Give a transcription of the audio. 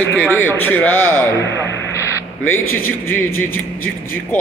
Querer tirar leite de.